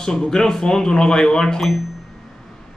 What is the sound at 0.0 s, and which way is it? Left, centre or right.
A man's voice, centre.